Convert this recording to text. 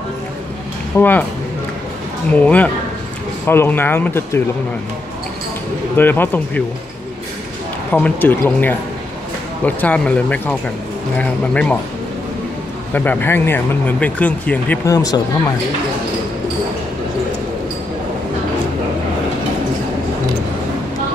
เพราะว่า หมูเนี่ย พอลงน้ำมันจะจืดลงหน่อย โดยเฉพาะตรงผิว พอมันจืดลงเนี่ย รสชาติมันเลยไม่เข้ากันนะฮะมันไม่เหมาะ แต่แบบแห้งเนี่ยมันเหมือนเป็นเครื่องเคียงที่เพิ่มเสริมเข้ามา